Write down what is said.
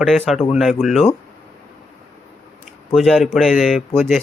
ఒకటే సాటుగా ఉన్నాయి గుళ్ళు. పూజారి ఇప్పుడే పూజ.